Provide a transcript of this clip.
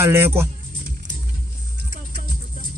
Lekwa.